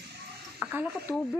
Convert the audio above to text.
Akala ko tubig.